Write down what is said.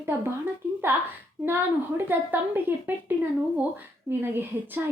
ಬಾಣಕ್ಕಿಂತ ನಾನು ಹೊಡೆದ ತಂಬಿಗೆ ಪೆಟ್ಟಿನ ನೋವು ನಿನಗೆ ಹೆಚ್ಚಾಯಿತು.